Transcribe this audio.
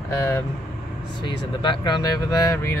Svi's in the background over there, Rena.